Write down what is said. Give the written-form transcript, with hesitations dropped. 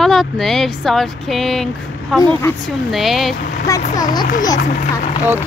Սալատներ սարքենք, համովություններ։ Բայց սալատը ես եմ սարքելու։